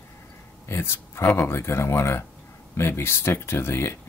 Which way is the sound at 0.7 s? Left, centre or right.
Left.